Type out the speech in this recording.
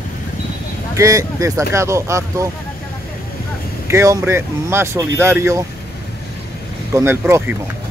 Qué destacado acto, qué hombre más solidario con el prójimo.